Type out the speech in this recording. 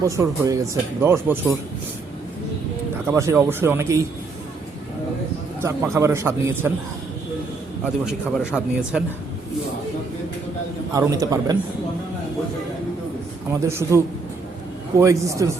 বছর হয়ে গেছে, 10 বছর। ঢাকাবাসীর অবশ্যই অনেকেই চাকমা খাবারের স্বাদ নিয়েছেন, আদিবাসী খাবারের স্বাদ নিয়েছেন, আরও নিতে পারবেন। আমাদের শুধু কো এক্সিস্টেন্স।